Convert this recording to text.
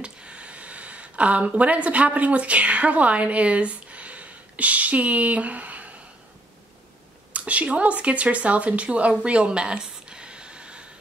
What ends up happening with Caroline is she almost gets herself into a real mess.